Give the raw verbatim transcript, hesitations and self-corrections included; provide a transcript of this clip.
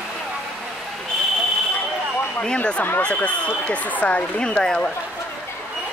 Linda essa moça com esse, com esse sari, linda ela.